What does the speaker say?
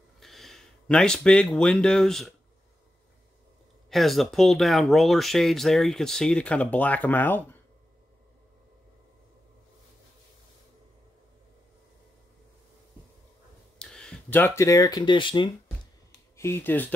Nice big windows. Has the pull down roller shades there you can see to kind of black them out. Ducted air conditioning. Heat is